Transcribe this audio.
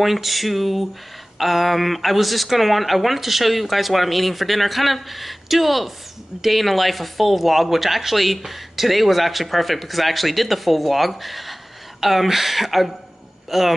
Going to, I was just gonna I wanted to show you guys what I'm eating for dinner, kind of do a day in the life, a full vlog, which actually today was actually perfect because I actually did the full vlog. I